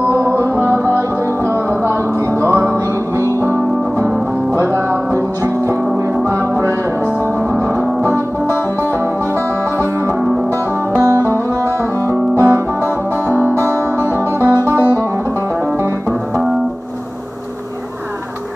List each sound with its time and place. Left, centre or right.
0.1 s music: right
7.7 s music: right
11.0 s music: right
14.4 s music: right